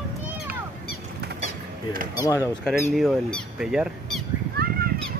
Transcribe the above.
Miren, vamos a buscar el nido del pellar.